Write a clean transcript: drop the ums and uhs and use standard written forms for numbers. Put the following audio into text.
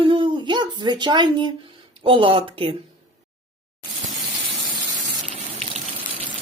Як звичайні оладки.